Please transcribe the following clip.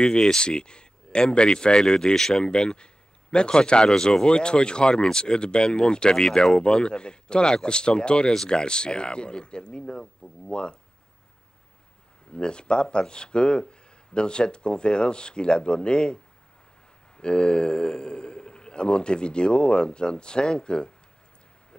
Művészi, emberi fejlődésemben meghatározó volt, hogy 35-ben Montevideóban találkoztam Torres Garciával. N'est-ce pas, parce que dans cette conférence qu'il a donnée à Montevideo en 1935,